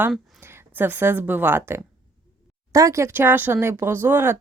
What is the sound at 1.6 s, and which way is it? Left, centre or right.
Speech, right.